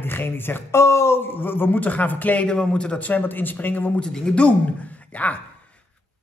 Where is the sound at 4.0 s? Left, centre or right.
Centre.